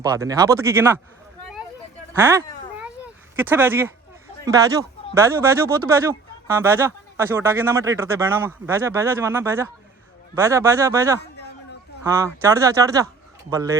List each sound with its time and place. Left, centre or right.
0.0 s speech: centre
2.1 s a sound: centre
4.4 s speech: centre